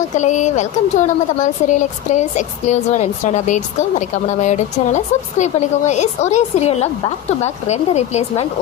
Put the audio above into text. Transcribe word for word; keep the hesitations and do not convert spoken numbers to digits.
மக்களே, welcome to நம்ம Tamil serial express. Exclusive and instant அப்டேட்ஸ்க்கு மறக்காம நம்ம யூடியூப் சேனலை சப்ஸ்கிரைப் பண்ணிக்கோங்க. எஸ், ஒரே சீரியலில் back to back ரெண்டு ரீப்ளேஸ்மெண்ட்.